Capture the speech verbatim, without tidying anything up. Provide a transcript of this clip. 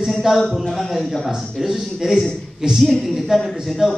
Representados por una manga de incapaces, pero esos intereses que sienten que están representados.